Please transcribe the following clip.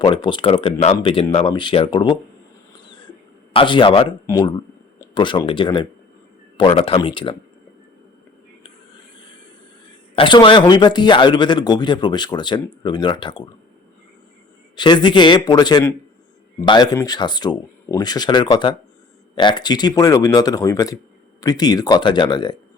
পরে পোস্টকারকের নাম, পেজের নাম আমি শেয়ার করব। আসি আবার মূল প্রসঙ্গে, যেখানে পড়াটা থামিয়েছিলাম। একসময় হোমিওপ্যাথি আয়ুর্বেদের গভীরে প্রবেশ করেছেন রবীন্দ্রনাথ ঠাকুর। শেষ দিকে পড়েছেন বায়োকেমিক শাস্ত্র। 1900 সালের কথা। এক চিঠি পড়ে রবীন্দ্রনাথের হোমিওপ্যাথি প্রীতির কথা জানা যায়।